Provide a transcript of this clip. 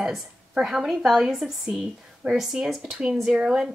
Says, for how many values of c where c is between 0 and